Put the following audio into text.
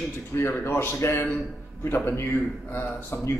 To clear the gorse again, put up some new